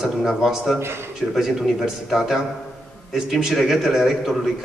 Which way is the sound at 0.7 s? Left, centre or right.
Right.